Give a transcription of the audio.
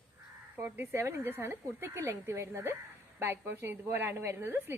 47 inches ആണ് കുർത്തിക്ക് length വരുന്നത്. Back portion ഇതുപോലാണ് വരുന്നത്.